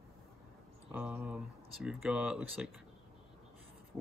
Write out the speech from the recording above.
So we've got, looks like